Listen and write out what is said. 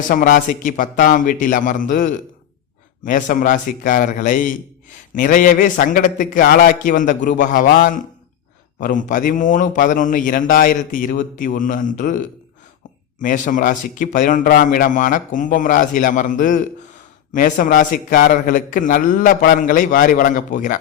மேசம் ராசிக்கு 10ஆம் வீட்டில் அமர்ந்து மேசம் ராசிக்காரர்களை நிறையவே சங்கடத்துக்கு ஆளாக்கி வந்த குரு பகவான் வரும் 13/11/2021 அன்று மேசம் ராசிக்கு 11ஆம் இடமான கும்பம் ராசியில் அமர்ந்து மேசம் ராசிக்காரர்களுக்கு நல்ல பலன்களை வாரி வழங்கப் போகிறார்.